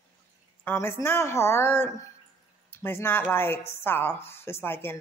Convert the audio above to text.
It's not hard, but it's not like soft. It's like in